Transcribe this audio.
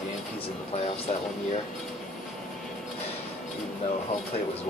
Yankees in the playoffs that one year. Even though home plate was